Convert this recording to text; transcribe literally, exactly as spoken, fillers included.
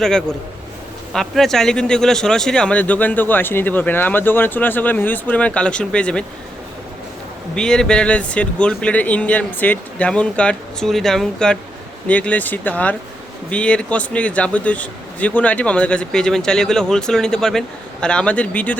টাকা করে। আপনারা চাইলে কিন্তু এগুলো সরাসরি আমাদের দোকান থেকেও এসে নিতে পারবেন। আর আমার দোকানে চলে আসলে আমি হিউজ পরিমাণ কালেকশন পেয়ে যাবেন। বিয়ের ব্রাইডাল সেট, গোল্ড প্লেটের Indian set, diamond cut চুড়ি, diamond cut necklace, সীতাহার, বিয়ের কসমেটিক যাবতীয় যে কোনো আইটেম আমাদের কাছে পেয়ে যাবেন। চাইলে এগুলো হোলসেলও নিতে পারবেন। আর আমাদের ভিডিওতে।